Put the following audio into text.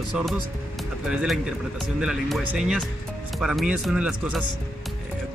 Sordos a través de la interpretación de la lengua de señas. Pues para mí es una de las cosas